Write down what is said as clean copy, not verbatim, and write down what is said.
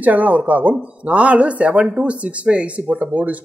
சேனலாக work ஆகும். 4 7265 IC போட்ட board use.